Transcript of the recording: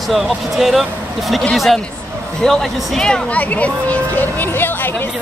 Opgetreden. De flikken die zijn heel agressief tegen ons. Agressief, Germin, heel agressief.